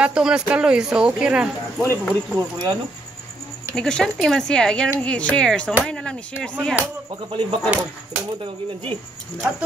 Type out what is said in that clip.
Ato man sa kaloy, so okay ra. Mo ni paborito mga Koreano. Negosyante man siya, yan ang share. So may na lang ni share siya. Pagkapalibak ka ron. Kaya mo tagang ginan G. Ato.